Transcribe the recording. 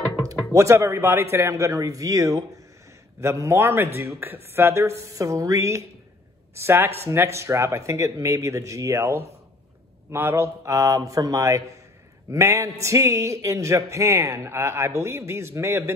What's up, everybody? Today I'm going to review the Marmaduke Feather 3 Sax neck strap. I think it may be the GL model from my Mantee in Japan. I believe these may have been